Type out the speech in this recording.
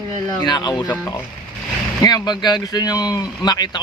Kinakausap ako. Ngayon, pagka gusto nyong makita.